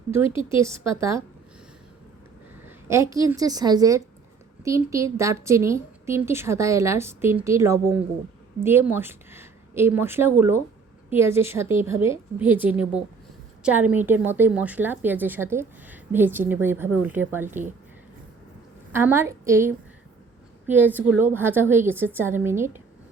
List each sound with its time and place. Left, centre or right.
0.4 s a woman's voice: centre
2.6 s a woman's voice: centre
18.9 s a woman's voice: centre